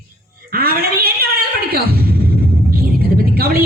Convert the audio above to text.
அவளை நீ என்ன வேணாலும் படிக்கும், எனக்கு அதை பத்தி கவலை.